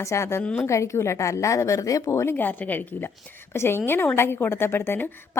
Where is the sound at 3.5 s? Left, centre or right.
Left.